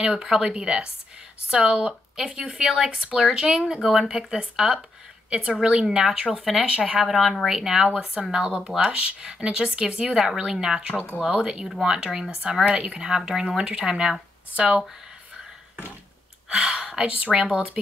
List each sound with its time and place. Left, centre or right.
0.0 s speech: centre
11.0 s speech: left
11.2 s speech: centre
16.4 s speech: centre